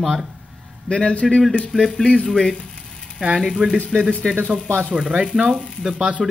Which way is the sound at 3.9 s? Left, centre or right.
Centre.